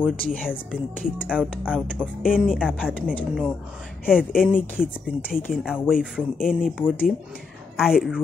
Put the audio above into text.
Has been kicked out of any apartment, nor have any kids been taken away from anybody. I.